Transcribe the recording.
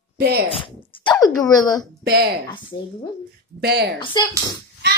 Bear. Stupid gorilla. Bear. I said gorilla. Bear. I said.